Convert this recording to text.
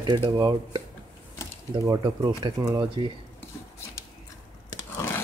About the waterproof technology.